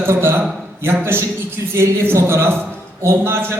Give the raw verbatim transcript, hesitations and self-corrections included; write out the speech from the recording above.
Dakota, yaklaşık iki yüz elli fotoğraf, onlarca